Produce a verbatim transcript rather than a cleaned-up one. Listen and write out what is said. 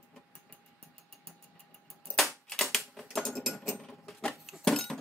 (no speech)